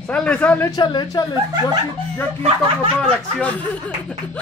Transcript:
Sale, sale, échale, échale. Yo aquí tomo toda la acción.